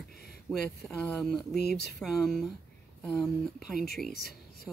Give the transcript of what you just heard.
with leaves from pine trees. So